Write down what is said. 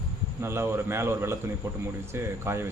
நல்லா ஒரு மேலே ஒரு வெள்ளை துணி போட்டு மூடி வச்சு காய.